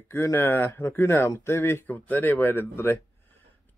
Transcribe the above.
Kynää, no kynää, mutta ei vihko, mutta anyway, niin.